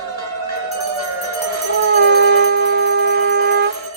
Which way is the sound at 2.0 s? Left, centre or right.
Right.